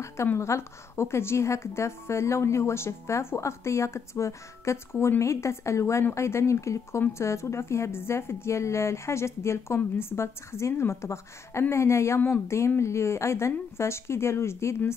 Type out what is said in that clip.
محكم الغلق، وكتجي هكذا في اللون اللي هو شفاف، واغطيه كتكون من عده ألوان، وأيضا يمكن لكم توضعوا فيها بزاف ديال الحاجات ديالكم بالنسبة لتخزين المطبخ. اما هنايا منظم اللي أيضا فشكل ديالو جديد.